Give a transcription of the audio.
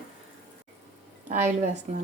Oil వేస్తున్నాను.